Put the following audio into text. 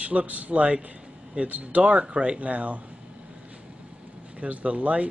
Looks like it's dark right now because the light